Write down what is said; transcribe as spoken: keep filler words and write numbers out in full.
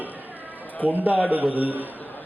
கொண்டாடுவது.